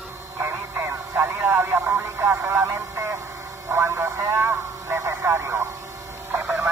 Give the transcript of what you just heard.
Que eviten salir a la vía pública solamente cuando sea necesario. Que